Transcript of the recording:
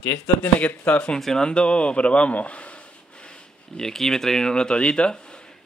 Que esto tiene que estar funcionando, pero vamos. Y aquí me traen una toallita.